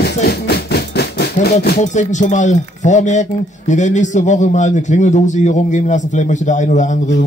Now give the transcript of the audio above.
Könnt ihr euch den 15. schon mal vormerken. Wir werden nächste Woche mal eine Klingeldose hier rumgehen lassen. Vielleicht möchte der ein oder andere.